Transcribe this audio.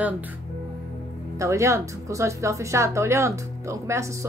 Tá olhando? Com os olhos fechados, tá olhando? Então começa.